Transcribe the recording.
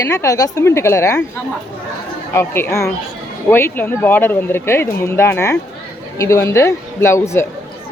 என்ன கலருக்கா? சிமெண்ட் கலரா? ஓகே. ஒயிட்டில் வந்து பார்டர் வந்திருக்கு. இது முந்தான, இது வந்து ப்ளவுஸு.